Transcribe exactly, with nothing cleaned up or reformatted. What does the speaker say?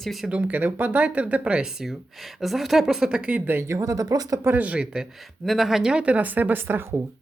Ці всі думки, не впадайте в депресію. Завтра просто такий день, його треба просто пережити. Не наганяйте на себе страху.